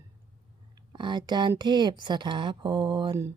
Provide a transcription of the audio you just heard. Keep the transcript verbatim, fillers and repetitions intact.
อาจารย์เทพสถาพร